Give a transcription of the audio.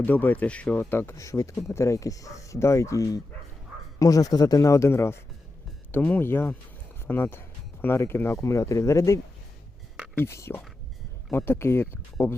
Подобається, що так швидко батарейки сідають і, можна сказати, на один раз. Тому я фанат фонариків на акумуляторі. Зарядив і все. От такий от.